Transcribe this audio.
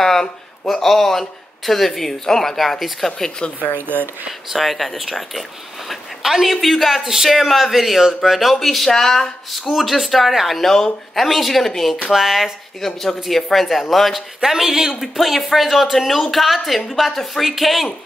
We're on to the views. Oh my God, these cupcakes look very good. Sorry, I got distracted. I need for you guys to share my videos, bro. Don't be shy. School just started, I know. That means you're going to be in class. You're going to be talking to your friends at lunch. That means you're going to be putting your friends onto new content. We about to free King.